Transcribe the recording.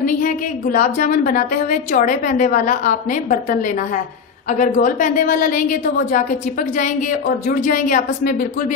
नहीं है कि गुलाब जामुन बनाते हुए चौड़े पैंदे वाला आपने बर्तन लेना है। अगर गोल पैंदे वाला लेंगे तो वो जाके चिपक जाएंगे और जुड़ जाएंगे आपस में, बिल्कुल भी।